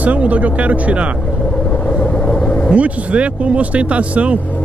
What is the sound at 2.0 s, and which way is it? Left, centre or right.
Vehicle, left.